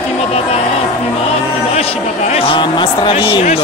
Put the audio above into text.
Ottimo papà, ottimo, ottimo, esci papà, esci. Ah, ma stravinto.